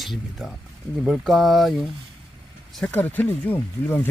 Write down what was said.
입니다. 이게 뭘까요? 색깔이 틀리죠? 일반.